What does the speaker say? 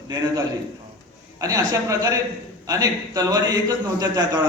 देण्यात आली. आणि अशा प्रकारे अनेक तलवारी एकच नव्हत्या त्या काळात.